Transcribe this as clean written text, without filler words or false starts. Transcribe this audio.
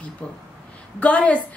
People. God has